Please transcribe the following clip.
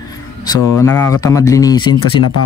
So nakakatamad linisin kasi.